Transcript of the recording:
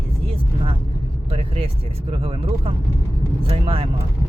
З'їзд на перехресті з круговим рухом. Займаємо.